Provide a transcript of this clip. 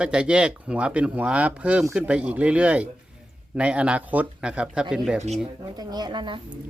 ก็จะแยกหัวเป็นหัวเพิ่มขึ้นไปอีกเรื่อยๆ ในอนาคตนะครับ ถ้าเป็นแบบนี้ มันจะแงะแล้วนะ